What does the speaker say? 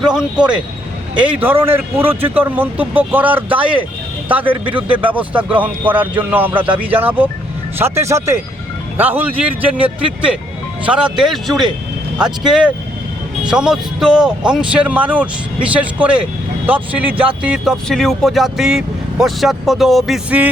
গ্রহণ করে এই ধরনের কুরুচিকর মন্তব্য করার দায়ে তাদের বিরুদ্ধে ব্যবস্থা গ্রহণ করার জন্য আমরা দাবি জানাবো। সাথে সাথে রাহুলজির যে নেতৃত্বে সারা দেশ জুড়ে আজকে সমস্ত অংশের মানুষ, বিশেষ করে তফসিলি জাতি, তফসিলি উপজাতি, পশ্চাৎপদ ওবিসি।